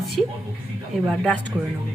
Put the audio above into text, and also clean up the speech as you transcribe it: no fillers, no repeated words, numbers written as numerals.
এবার ডাস্ট করে নেব।